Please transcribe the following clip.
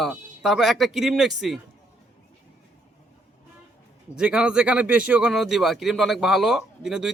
তারপর একটা ক্রিম নেক্সি, যেখানে যেখানে বেশি ওখানে দিবা। ক্রিমটা অনেক ভালো, দিনে দুই।